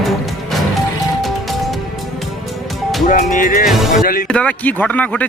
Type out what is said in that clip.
পুরা মেরে গজালি। দাদা, কি ঘটনা ঘটেছে?